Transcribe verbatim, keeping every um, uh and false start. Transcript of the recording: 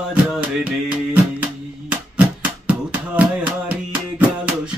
আর নেই, কোথায় হারিয়ে গেল।